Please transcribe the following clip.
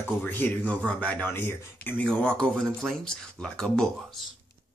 Over here, we're gonna run back down to here, and we're gonna walk over them flames like a boss.